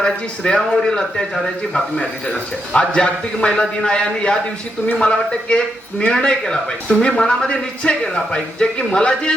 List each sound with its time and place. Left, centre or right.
0.0 s a man's voice: centre